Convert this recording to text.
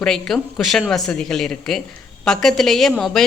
குறைக்கும் குஷன் வசதிகள் இருக்குது. பக்கத்திலேயே மொபைல்.